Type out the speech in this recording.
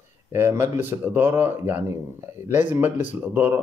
مجلس الإدارة، يعني لازم مجلس الإدارة.